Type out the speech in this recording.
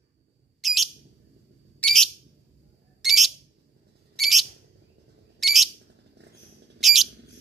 (no speech)